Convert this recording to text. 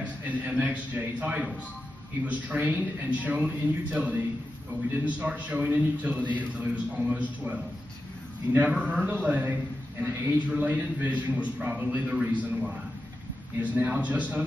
And MXJ titles. He was trained and shown in utility, but we didn't start showing in utility until he was almost 12. He never earned a leg, and age-related vision was probably the reason why. He is now just under